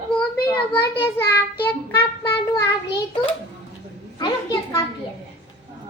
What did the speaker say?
મમ્મીનો બર્થડે છે, આ કેક કાપવાનું આ લીધું. હાલો, કેક કાપીએ.